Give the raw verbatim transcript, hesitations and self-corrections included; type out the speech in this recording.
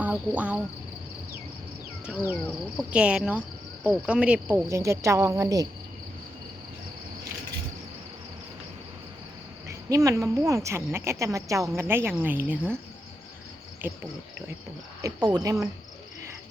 เอากูเอา โอ้โหพวกแกเนาะปลูกก็ไม่ได้ปลูกยังจะจองกันอีก นี่มันมะม่วงฉันนะแกจะมาจองกันได้ยังไงเนี่ยฮะ ไอ้ปูดดูไอ้ปูดไอ้ปูดเนี่ยมัน